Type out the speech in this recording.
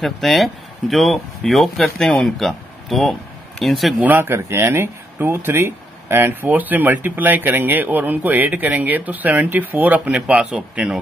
करते हैं, जो योग करते हैं उनका, तो इनसे गुणा करके यानी 2, 3 एंड 4 से मल्टीप्लाई करेंगे और उनको ऐड करेंगे तो 74 अपने पास ऑब्टेन होगा।